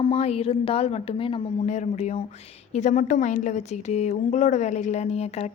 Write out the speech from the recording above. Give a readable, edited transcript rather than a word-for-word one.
இருந்தால் மட்டுமே நம்ம முன்னேற முடியும். இதை மட்டும் மைண்டில் வச்சுக்கிட்டு உங்களோட வேலைகளை நீங்கள் கரெக்டாக.